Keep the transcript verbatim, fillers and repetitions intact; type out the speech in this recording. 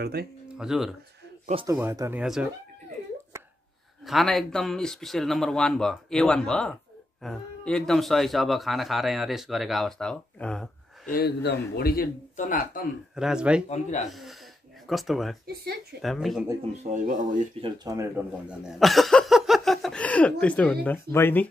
गर्दै। हजुर। कस्तो भयो त नि आज? खाना एकदम special number one भयो, ए वान भयो। एकदम सही छ। अब खाना खाएर यहाँ रेस्ट गरेको अवस्था हो। एकदम भुँडी चाहिँ तनातन। राज भाइ, तन्किरहेको छ। कस्तो भयो? दामी। एकदम एकदम सही भयो। अब यस पछाडि छ मिनट डन्काउन जाने हामी। त्यस्तो हुन्न बहिनी।